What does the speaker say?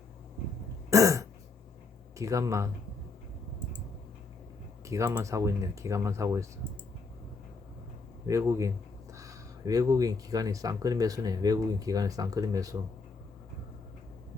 기관만 사고 있네요. 기관만 사고 있어. 외국인 기관이 쌍끌이 매수네. 외국인 기관이 쌍끌이 매수.